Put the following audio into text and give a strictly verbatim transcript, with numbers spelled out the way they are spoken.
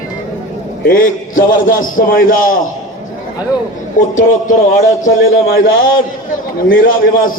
एक जबरदस्त मैदान, उत्तरोत्तर वाढत चाललेलं मैदान, निराभिमा.